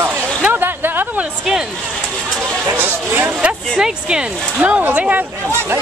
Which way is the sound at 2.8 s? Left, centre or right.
Right.